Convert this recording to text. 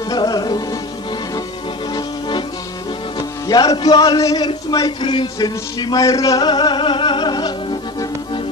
Tău, iar tu alergi mai crâncen și mai rău.